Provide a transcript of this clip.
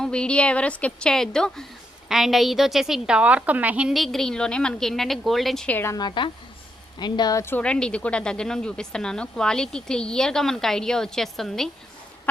Video ఎవరు skip చేయొద్దు. And ఇది వచ్చేసి డార్క్ మెహందీ గ్రీన్లోనే మనకి ఏంటంటే గోల్డెన్ షేడ్ అనమాట. అండ్ చూడండి, ఇది కూడా దగ్గర నుండి చూపిస్తున్నాను. క్వాలిటీ క్లియర్గా మనకు ఐడియా వచ్చేస్తుంది.